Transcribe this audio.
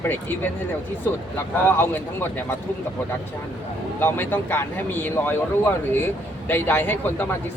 Break even ให้เร็วที่สุด แล้วก็เอาเงินทั้งหมดเนี่ยมาทุ่มกับ production เราไม่ต้องการให้มีรอยรั่วหรือใด ๆ ให้คนต้องมา